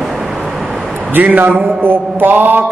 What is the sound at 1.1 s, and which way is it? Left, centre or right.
A man's voice, right.